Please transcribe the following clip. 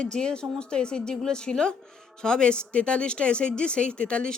যে সমস্ত এসএইচজিগুলো ছিল সব 43টা এসএইচজি, সেই 43।